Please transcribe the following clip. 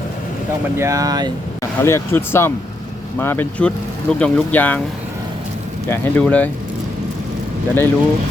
ไม่ต้องบรรยายเขาเรียกชุดซ่อม มาเป็นชุดลูกยงลูกยาง แกะให้ดูเลย จะได้รู้